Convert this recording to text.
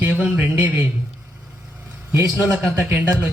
కేవలం 2,000. వేసిన వాళ్ళకంత టెండర్లు.